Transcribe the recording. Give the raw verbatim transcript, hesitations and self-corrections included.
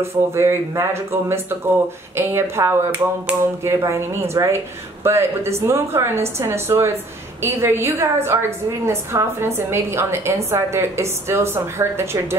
Very magical, mystical, in your power, boom, boom, get it by any means, right? But with this Moon card and this Ten of Swords, either you guys are exuding this confidence and maybe on the inside there is still some hurt that you're dealing